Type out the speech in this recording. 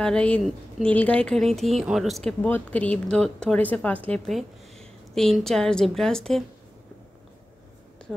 रही नीलगाय खड़ी थी और उसके बहुत करीब दो थोड़े से फासले पे 3-4 ज़ेब्रास थे। तो।